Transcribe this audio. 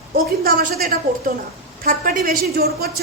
ও কিন্তু আমার সাথে এটা করতো না। থার্ড পার্টি বেশি জোর করছে।